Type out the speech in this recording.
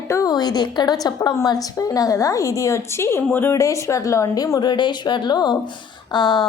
ఇది ఎక్కడో చెప్పడం మర్చిపోయినా కదా, ఇది వచ్చి మురుడేశ్వర్లో అండి. మురుడేశ్వర్లో.